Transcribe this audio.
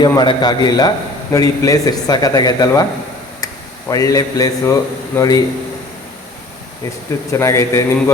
ಮಾಡೋಕ್ಕಾಗಲಿಲ್ಲ. ನೋಡಿ, ಈ ಪ್ಲೇಸ್ ಎಷ್ಟು ಸಖತ್ತಾಗೈತಲ್ವಾ? ಒಳ್ಳೆ ಪ್ಲೇಸು ನೋಡಿ, ಎಷ್ಟು ಚೆನ್ನಾಗೈತೆ. ನಿಮಗೂ.